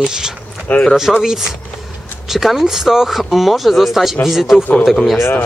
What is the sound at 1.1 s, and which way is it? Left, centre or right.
Speech, centre.